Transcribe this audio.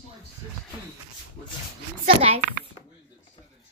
So guys.